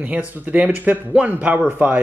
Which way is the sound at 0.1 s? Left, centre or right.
Right.